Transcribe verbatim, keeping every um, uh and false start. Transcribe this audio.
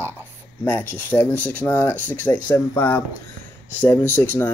Matches seven six nine six eight seven five, seven six nine.